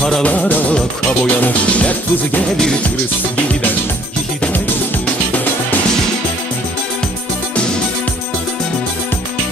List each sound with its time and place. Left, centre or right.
0.2 s music: left
1.2 s speech: left